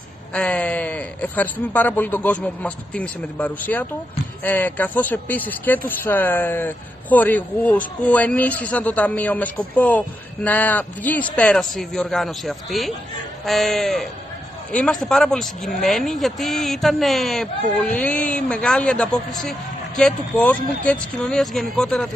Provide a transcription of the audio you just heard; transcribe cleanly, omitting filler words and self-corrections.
Ευχαριστούμε πάρα πολύ τον κόσμο που μας τίμησε με την παρουσία του, καθώς επίσης και τους χορηγούς που ενίσχυσαν το ταμείο με σκοπό να βγει εις πέραση η διοργάνωση αυτή. Είμαστε πάρα πολύ συγκινημένοι γιατί ήταν πολύ μεγάλη ανταπόκριση και του κόσμου και της κοινωνίας γενικότερα.